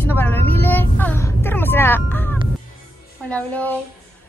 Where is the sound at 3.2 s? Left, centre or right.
Centre.